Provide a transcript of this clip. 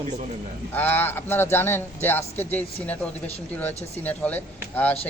আপনারা জানেন যে আজকের যে সিনেট অধিবেশনটি রয়েছে সিনেট হলে।